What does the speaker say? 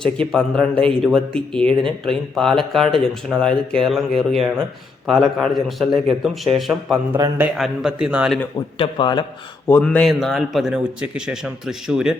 ഉച്ചയ്ക്ക് 12:27 train Palakkad junction, അതായത് കേരളം കയറുകയാണ്, പാലക്കാട് ജംഗ്ഷനിലേക്ക് എത്തും. ശേഷം 12:54 ഒറ്റപ്പാലം, 1:40 ഉച്ചയ്ക്ക് ശേഷം തൃശ്ശൂർ.